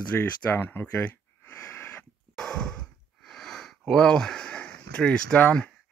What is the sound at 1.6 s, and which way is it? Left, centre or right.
Wheeze, left.